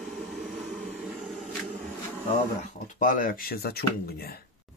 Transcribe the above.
Dobra, odpalę jak się zaciągnie.